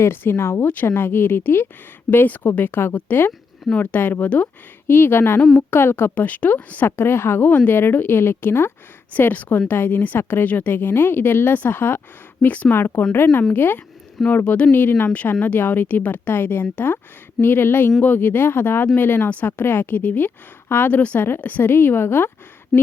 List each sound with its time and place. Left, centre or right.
0.0 s a woman's voice: left
12.7 s a woman's voice: left
22.7 s a sound: centre